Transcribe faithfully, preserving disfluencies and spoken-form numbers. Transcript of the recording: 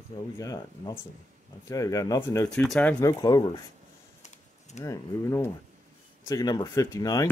What we got? Nothing. Okay, we got nothing. No two times, no clovers. All right, moving on. Ticket number fifty-nine.